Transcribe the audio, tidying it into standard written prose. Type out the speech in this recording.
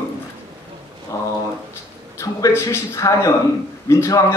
1974년 민청학련.